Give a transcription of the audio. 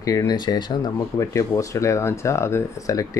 ചെയ്തതിന് ശേഷം നമുക്ക് പറ്റിയ പോസ്റ്റുകൾ ഏതാണെന്ന് വെച്ചാൽ അത് സെലക്ട്.